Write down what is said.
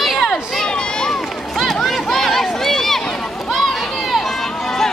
Inês!